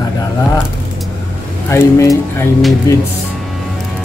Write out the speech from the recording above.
Adalah Aime Beach.